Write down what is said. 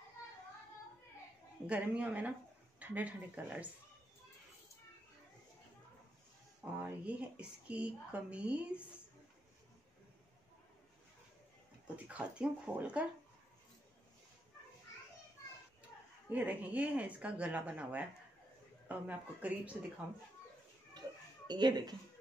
गर्मियों में ना ठंडे ठंडे कलर्स। और ये है इसकी कमीज़, आपको दिखाती हूँ खोल कर। ये देखें, ये है इसका गला बना हुआ है और मैं आपको करीब से दिखाऊं, ये देखें।